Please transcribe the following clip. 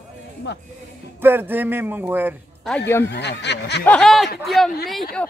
Perdí mi mujer. Ay, Dios mío. Ay, Dios mío.